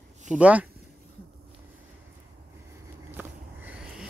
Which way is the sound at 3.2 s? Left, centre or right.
Centre.